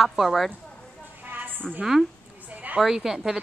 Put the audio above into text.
Hop forward. Or you can pivot.